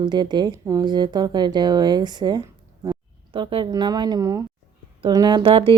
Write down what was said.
দিয়ে দিই। ওই যে তরকারিটা হয়ে গেছে, তরকারিটা নামাই নিমু। তো দাদি।